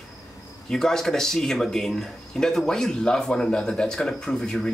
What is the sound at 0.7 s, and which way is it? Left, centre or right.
Speech, centre.